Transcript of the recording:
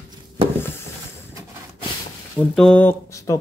Untuk stop.